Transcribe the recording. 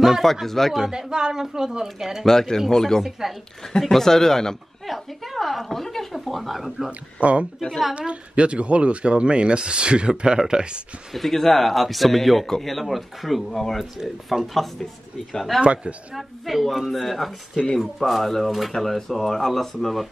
Men faktiskt, verkligen. Varm applåd, Holger. Verkligen, Holger. Ikväll. Vad säger du, Aina? Jag tycker att Holger ska få en varm applåd. Ja. Jag tycker även att Jag tycker Holger ska vara med i nästa Studio Paradise. Jag tycker så här att Som en joker. Hela vårt crew har varit fantastiskt ikväll. Faktiskt. Det har varit väldigt Från ax till limpa eller vad man kallar det så har alla som har varit